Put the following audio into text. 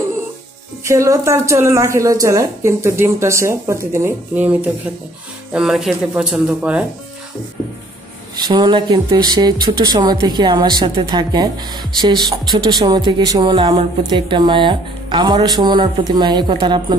খেলেও তার চলে, না খেলেও চলে, কিন্তু ডিমটা সে প্রতিদিনই নিয়মিত খেতে পছন্দ করে। সুমনা কিন্তু সেই ছোট সময় থেকে আমার সাথে থাকে। সেই ছোট সময় থেকে সুমনা আমার প্রতি একটা মায়া, আমারও সুমনার প্রতি মায়া। এই কথাটা আপনাদের।